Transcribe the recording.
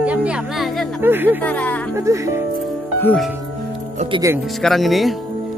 Diam-diamlah, janganlah kentara. Okey, geng, sekarang ini.